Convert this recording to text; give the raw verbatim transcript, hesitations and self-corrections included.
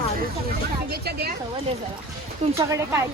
तुमच्याकडे काय?